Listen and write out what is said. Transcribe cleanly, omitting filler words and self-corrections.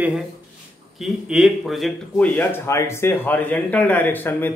हैं कि एक प्रोजेक्ट को एच हाइट से हॉरिजॉन्टल डायरेक्शन में।